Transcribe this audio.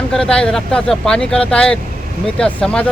करत आहेत, रक्ताचं पाणी करत आहेत. मी त्या समाजात.